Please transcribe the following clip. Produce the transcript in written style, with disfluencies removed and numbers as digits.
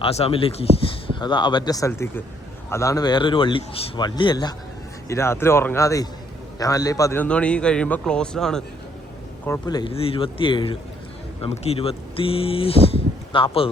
ആസാമിലേക്ക്, അത് അവരുടെ സ്ഥലത്തേക്ക്. അതാണ് വേറൊരു വള്ളി. വള്ളിയല്ല, ഈ രാത്രി ഉറങ്ങാതെ ഞാൻ അല്ലേ 11 മണി കഴിയുമ്പോൾ ക്ലോസ്ഡ് ആണ്, കുഴപ്പമില്ല. ഇത് 27, നമുക്ക് 20 40.